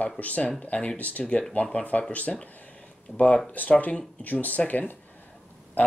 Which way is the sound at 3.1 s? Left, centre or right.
Left.